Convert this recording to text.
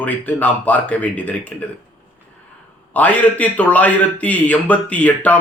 குறித்து நாம் பார்க்க வேண்டியது இருக்கின்றது. 1988ஆம்.